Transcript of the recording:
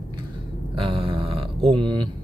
ອົງ